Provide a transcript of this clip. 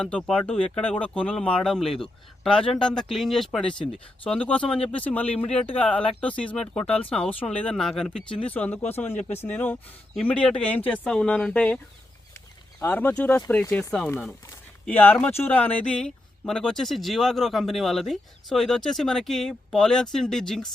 దాంతోపాటు ఎక్కడ కూడా కొనలు మారడం లేదు. ట్రాజెంట్ అంతా క్లీన్ చేసి పడేసింది. సో అందుకోసం అని చెప్పేసి మళ్ళీ ఇమీడియట్గా అలాక్టోసీజ్మేట్ కొట్టాల్సిన అవసరం లేదని నాకు అనిపించింది. సో అందుకోసం అని చెప్పేసి నేను ఇమీడియట్గా ఏం చేస్తూ ఉన్నానంటే ఆర్మచూరా స్ప్రే చేస్తూ ఉన్నాను. ఈ ఆర్మచూరా అనేది మనకు వచ్చేసి జీవాగ్రో కంపెనీ వాళ్ళది. సో ఇది వచ్చేసి మనకి పాలియాక్సిన్ డి జింక్.